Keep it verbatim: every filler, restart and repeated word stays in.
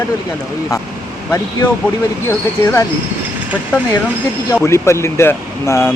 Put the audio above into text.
വലിക്കാലോ. ഈ വലിക്കുകയോ പൊടി വലിക്കുകയോ ഒക്കെ ചെയ്താൽ പെട്ടെന്ന് എനർജറ്റിക്. പുലിപ്പല്ലിന്റെ.